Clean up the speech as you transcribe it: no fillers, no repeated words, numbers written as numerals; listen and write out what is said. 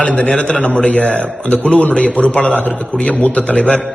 இந்த நேரத்தில் நம்முடைய அந்த குழுவினுடைய பொறுப்பாளராக இருக்கக்கூடிய மூத்த தலைவர்.